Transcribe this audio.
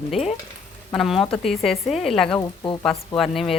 మనం మూత తీసేసి ఇలాగ ఉప్పు పసుపు అన్నీ.